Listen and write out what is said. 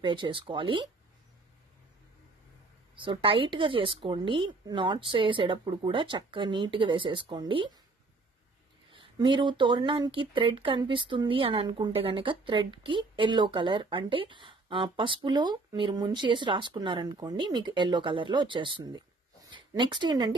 Prepare చేసుకోవాలి. So టైట్గా చేసుకోండి, నాట్స్ వేసేటప్పుడు కూడా చక్కగా నీట్గా వేసేసుకోండి. మీరు తోరణానికి థ్రెడ్ కనిపిస్తుంది అని అనుకుంటే కనుక థ్రెడ్కి ఎల్లో కలర్ అంటే పసుపులో మీరు ముంచేసి రాసుకున్నారనుకోండి, మీకు ఎల్లో కలర్లో వచ్చేస్తుంది. నెక్స్ట్ ఏంటంటే